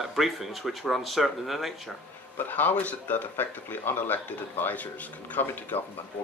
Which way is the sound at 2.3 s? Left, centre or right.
Left.